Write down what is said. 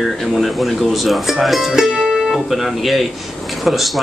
And when it goes 5-3 open on the A, you can put a slight.